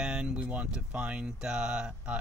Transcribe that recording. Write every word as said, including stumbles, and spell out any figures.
And we want to find the uh,